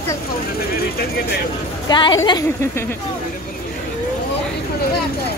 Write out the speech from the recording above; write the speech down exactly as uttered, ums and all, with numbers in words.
काय?